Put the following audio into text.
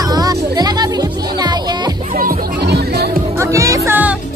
Oh, Dalaga Pilipina, yeah. Okay, so